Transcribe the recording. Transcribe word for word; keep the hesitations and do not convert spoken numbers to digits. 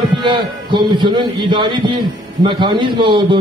Bile komisyonun idari bir mekanizma olduğunu.